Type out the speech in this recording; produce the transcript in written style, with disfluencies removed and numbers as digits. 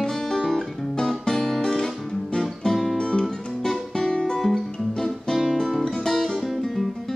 (no speech)